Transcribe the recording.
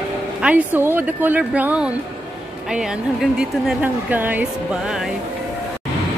I saw the color brown. Ayan, hanggang dito na lang, guys. Bye.